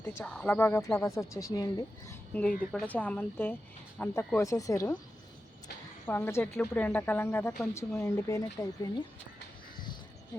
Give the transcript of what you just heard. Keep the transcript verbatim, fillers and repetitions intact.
చాలా బాగా ఫ్లవర్స్ వచ్చేసినాయండి. ఇంకా ఇది కూడా చామంతి అంతా కోసేసారు. వంగ చెట్లు ఇప్పుడు ఎండాకాలం కదా, కొంచెం ఎండిపోయినట్టు అయిపోయినాయి.